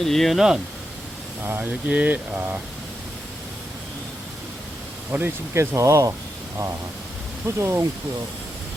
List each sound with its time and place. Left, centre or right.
0.0 s speech: centre
1.5 s speech: right
5.1 s speech: right
7.4 s speech: right